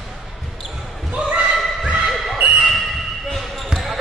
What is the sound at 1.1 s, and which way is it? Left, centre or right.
Basketball bounce, right.